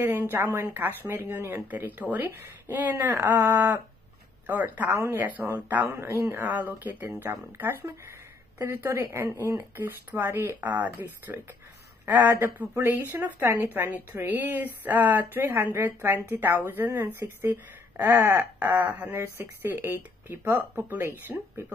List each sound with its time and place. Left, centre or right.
0.2 s speech: right
5.9 s speech: right
6.3 s speech: right
10.6 s speech: right
18.6 s speech: centre